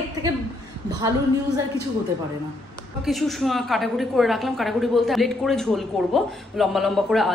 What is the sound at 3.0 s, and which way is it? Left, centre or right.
A woman's voice, centre.